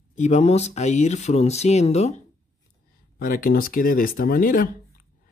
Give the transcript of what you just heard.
Y vamos a ir frunciendo para que nos quede de esta manera.